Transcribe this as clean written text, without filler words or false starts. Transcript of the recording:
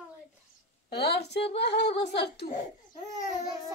راسر راه رسرتو.